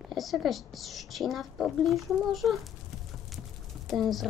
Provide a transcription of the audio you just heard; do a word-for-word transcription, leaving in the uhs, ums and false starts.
Jest jakaś trzcina w pobliżu może? Ten.